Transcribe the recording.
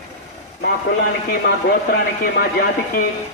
మా కులానికి, మా గోత్రానికి, మా జాతికి.